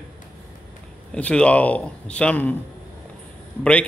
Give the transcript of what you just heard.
This is all some break.